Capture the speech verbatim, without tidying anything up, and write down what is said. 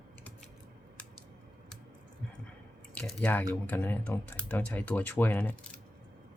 แกะยากอยู่เหมือนกันนะเนี่ยต้องต้องใช้ตัวช่วยนะเนี่ย